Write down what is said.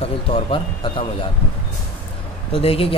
तौर पर ख़त्म हो जाता है। तो देखिए।